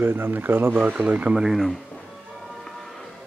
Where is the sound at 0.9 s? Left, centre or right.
Right.